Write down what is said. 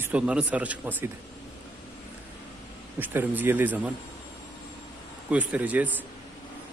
Pistonların sarı çıkmasıydı. Müşterimiz geldiği zaman göstereceğiz.